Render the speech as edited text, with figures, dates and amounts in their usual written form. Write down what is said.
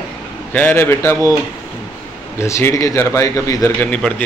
खैर है बेटा, वो घसीट के चारपाई कभी इधर करनी पड़ती।